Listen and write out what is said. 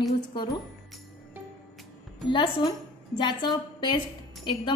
Use करू. लसूण ज्याचं पेस्ट एकदम.